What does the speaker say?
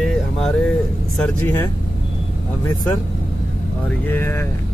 ये हमारे सर जी हैं अमित सर, और ये है।